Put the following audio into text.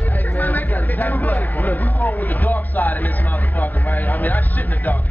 Hey, man, we got exactly right. Look, we roll with the dark side in this motherfucker, right? I mean, I shit in the dark.